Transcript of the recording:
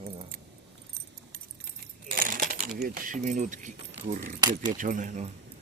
No, 2-3 minutki, kurczę pieczone, no.